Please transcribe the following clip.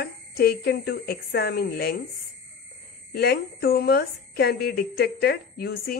Taken to examine lungs. Lung tumors can be detected using